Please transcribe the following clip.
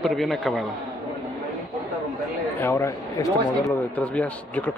Súper bien acabado. Ahora este modelo de tres vías yo creo que